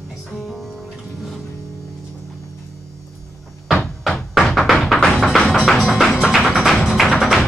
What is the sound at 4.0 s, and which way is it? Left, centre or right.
Music, centre.